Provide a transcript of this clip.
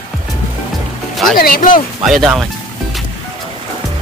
Rất là đẹp luôn. Bỏ vô tôi không này.